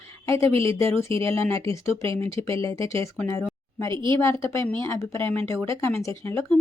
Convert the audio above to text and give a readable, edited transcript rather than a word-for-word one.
అయితే వీళ్ళిద్దరూ సీరియల్లో నటిస్తూ ప్రేమించి పెళ్ళి అయితే చేసుకున్నారు. మరి ఈ వార్తపై మీ అభిప్రాయం ఏంటో కూడా కామెంట్ సెక్షన్లో.